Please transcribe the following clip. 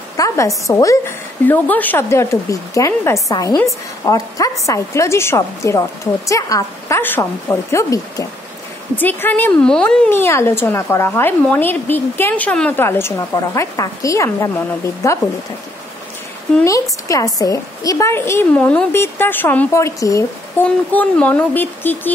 বা soul, logos শব্দের অর্থ বিজ্ঞান বা সায়েন্স, অর্থাৎ সাইকোলজি শব্দের অর্থ হচ্ছে আত্মা সম্পর্কীয় বিজ্ঞান। যেখানে মন নিয়ে আলোচনা করা হয়, মনের বিজ্ঞানসম্মত আলোচনা করা হয়, তাকেই আমরা মনোবিদ্যা বলে থাকি। নেক্সট ক্লাসে এবার এই মনোবিদ্যা সম্পর্কে কোন কোন মনোবিদ কি কি